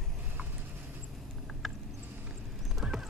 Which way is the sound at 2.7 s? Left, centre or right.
Centre.